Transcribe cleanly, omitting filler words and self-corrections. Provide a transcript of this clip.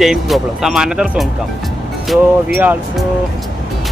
Same problem. Some another sound come. So we also.